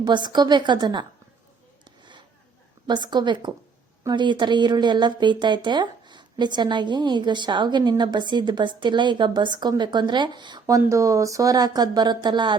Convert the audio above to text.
ಬಸ್ಕೋಬೇಕು, ಅದನ್ನು ಬಸ್ಕೋಬೇಕು. ನೋಡಿ, ಈ ಥರ ಈರುಳ್ಳಿ ಎಲ್ಲ ಬೇಯ್ತೈತೆ ನೋಡಿ ಚೆನ್ನಾಗಿ. ಈಗ ಶಾವಿಗೆ ನಿನ್ನ ಬಸ್ತಿಲ್ಲ, ಈಗ ಬಸ್ಕೊಬೇಕು. ಅಂದರೆ ಒಂದು ಸೋರು ಹಾಕೋದು ಬರುತ್ತಲ್ಲ.